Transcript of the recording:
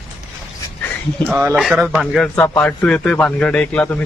लवकरच भानगडचा पार्ट 2 येतोय. भानगड 1ला तुम्ही.